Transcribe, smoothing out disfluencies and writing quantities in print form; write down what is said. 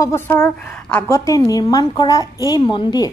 বছৰ আগতে নিৰ্মাণ কৰা এই মন্দিৰ।